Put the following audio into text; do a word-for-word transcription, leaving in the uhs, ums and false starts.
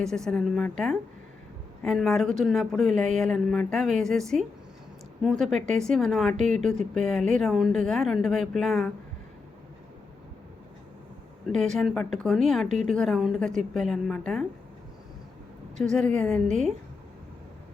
వేసేసాను అనమాట. అండ్ మరుగుతున్నప్పుడు ఇలా వేయాలన్నమాట. వేసేసి మూత పెట్టేసి మనం అటు ఇటు తిప్పేయాలి రౌండ్గా, రెండు వైపులా డేషాన్ని పట్టుకొని అటు ఇటుగా రౌండ్గా తిప్పేయాలన్నమాట. చూసారు కదండి.